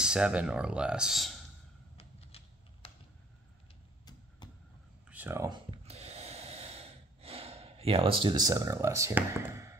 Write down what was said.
7 or less. So, yeah, let's do the 7 or less here.